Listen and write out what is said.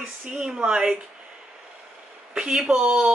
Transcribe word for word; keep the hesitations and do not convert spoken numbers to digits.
Seem like people.